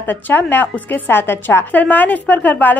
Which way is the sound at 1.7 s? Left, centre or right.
Left.